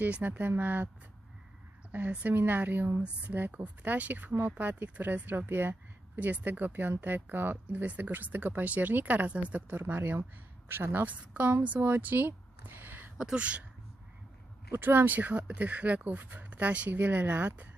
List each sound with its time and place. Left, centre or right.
0.0 s speech: right
1.9 s a woman's voice: right
10.7 s speech: right
13.1 s speech: centre
14.7 s speech: right